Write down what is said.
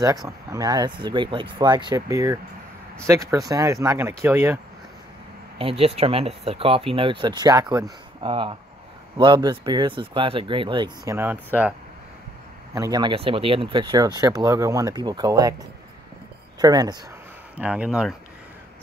Excellent. I mean, this is a Great Lakes flagship beer. 6%, it's not going to kill you. And just tremendous. The coffee notes, the chocolate. Love this beer. This is classic Great Lakes. You know, it's and again, like I said, with the Edmund Fitzgerald ship logo, one that people collect. Tremendous. Get another.